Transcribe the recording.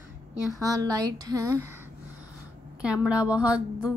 यहाँ लाइट है। कैमरा बहुत दूर।